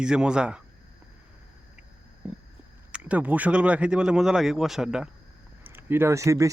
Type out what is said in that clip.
কি যে মজা! তো ভোর সকালবেলা খাইতে পারলে মজা লাগে কুয়াশাটা, এটা সে বেশি।